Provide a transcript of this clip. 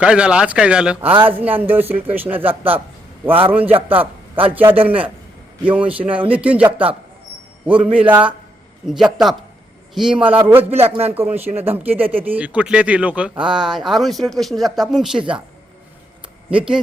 काय झालं आज? काय झालं? आज ज्ञानदेव श्रीकृष्ण जगताप, वारुण जगताप, कालच्या दरम्यान येऊन नितीन जगताप, उर्मिला जगताप ही मला रोज ब्लॅकमॅन करून शिन धमकी देते ती. कुठले ती लोक? अरुण श्रीकृष्ण जगताप मुंगशीचा, नितीन.